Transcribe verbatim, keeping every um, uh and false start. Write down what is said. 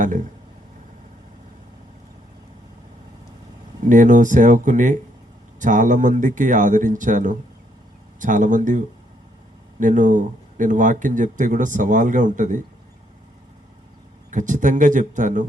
కాలేదు. నేను సేవకుని, చాలామందికి ఆదరించాను. చాలామంది నేను నేను వాక్యం చెప్తే కూడా సవాల్గా ఉంటుంది, ఖచ్చితంగా చెప్తాను.